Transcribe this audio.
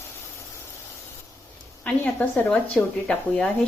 आणि आता सर्वात शेवटी टाकूया हे.